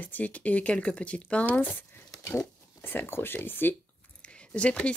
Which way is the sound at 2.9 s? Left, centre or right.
Left.